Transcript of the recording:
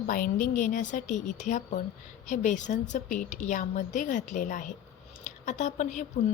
Binding येण्यासाठी इथे आपण हे बेसनचं पीठ यामध्ये घातलेलं आहे. आता आपण हे पुन्हा